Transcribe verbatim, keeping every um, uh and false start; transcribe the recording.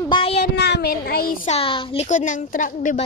Bayan namin ay sa likod ng truck, di ba?